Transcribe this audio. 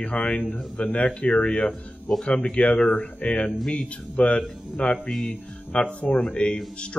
Behind the neck area will come together and meet, but not form a